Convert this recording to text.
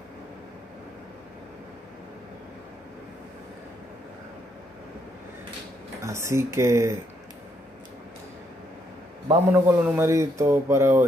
Así que vámonos con los numeritos para hoy.